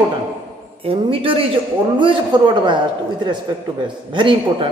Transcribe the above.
Important. Emitter is always forward biased with respect to base. Very important.